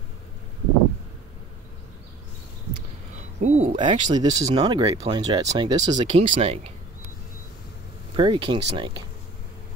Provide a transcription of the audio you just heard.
Ooh, actually, this is not a Great Plains rat snake. This is a king snake. Prairie king snake.